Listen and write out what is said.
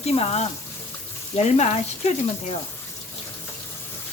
기만 열만 식혀주면 돼요.